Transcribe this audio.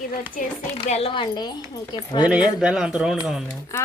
ఇది వచ్చేసి బెల్లం అండి. ఇంకెప్పుడు వదిన, ఏది బెల్లం అంత రౌండ్గా ఉంది?